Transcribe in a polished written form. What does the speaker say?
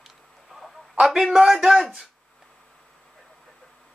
I've been murdered!